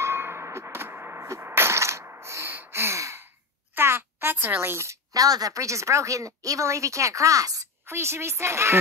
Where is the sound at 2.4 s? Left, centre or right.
Right.